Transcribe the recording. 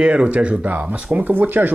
Quero te ajudar, mas como que eu vou te ajudar?